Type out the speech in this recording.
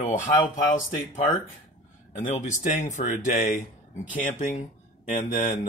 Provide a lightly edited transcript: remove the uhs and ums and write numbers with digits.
Ohiopyle State Park, and they'll be staying for a day and camping, and then